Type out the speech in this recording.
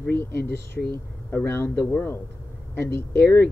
Industry around the world. And the arrogance.